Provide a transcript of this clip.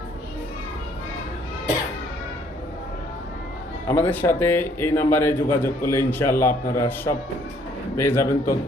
আমাদের সাথে এই নাম্বারে যোগাযোগ করলে ইনশাআল্লাহ আপনারা সব পেয়ে যাবেন তথ্য।